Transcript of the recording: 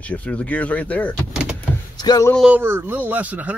Shift through the gears right there. It's got a little less than